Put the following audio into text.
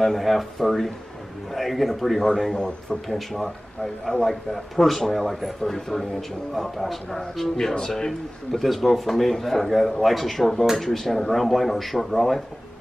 And a half, 30. You're getting a pretty hard angle for pinch nock. I like that. Personally, I like that 33 inch and up axle to axle. Yeah, same. But this bow for me, for a guy that likes a short bow, a tree stand or ground blind or a short draw length,